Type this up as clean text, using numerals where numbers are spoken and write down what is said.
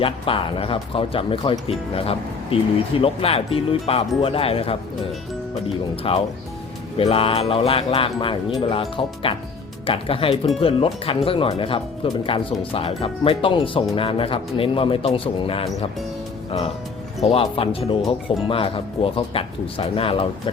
ยัดป่านะครับเขาจะไม่ค่อยติดนะครับ ตีลุยที่ลกได้ตีลุยป่าบัวได้นะครับ พอดีของเขา เวลาเราลากลากมาอย่างนี้เวลาเขากัดกัดก็ให้เพื่อนๆลดคันสักหน่อยนะครับ เพื่อเป็นการส่งสายครับ ไม่ต้องส่งนานนะครับ เน้นว่าไม่ต้องส่งนานครับ เพราะว่าฟันชะโดเขาคมมากครับ กลัวเขากัดถูกสายหน้าเราจะ